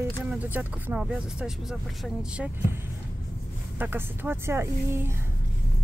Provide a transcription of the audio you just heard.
Jedziemy do dziadków na obiad, zostaliśmy zaproszeni dzisiaj. Taka sytuacja i.